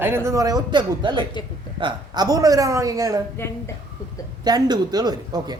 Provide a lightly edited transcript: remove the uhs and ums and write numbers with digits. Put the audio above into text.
അതിനെന്തെന്ന് പറയാം? ഒറ്റ കുത്ത് അല്ലേ? ഒറ്റ കുത്ത്. ആ, അപൂർണ്ണ വിരാമമാണെങ്കിൽ എങ്ങനെയാണ്? രണ്ട് കുത്ത്. രണ്ട് കുത്തുകൾ വരും. ഓക്കെ.